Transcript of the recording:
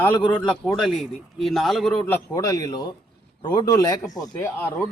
4 రోడ్ల కూడలి ఇది. ఈ 4 రోడ్ల కూడలిలో రోడ్డు లేకపోతే ఆ రోడ్డు